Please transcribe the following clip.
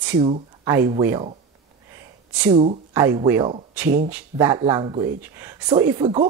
to I will. To I will. Change that language. So if we go